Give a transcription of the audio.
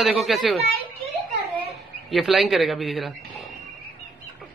देखो कैसे ये फ्लाइंग करेगा अभी देखना।